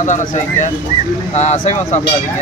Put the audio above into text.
அன்னதானம் செய்யுங்க, அசைவம் சாப்பிடாதீங்க.